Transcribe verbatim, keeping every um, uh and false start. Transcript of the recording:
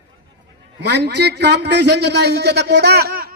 మంచి కాంపిటీషన్ జత ఈ జత కూడా.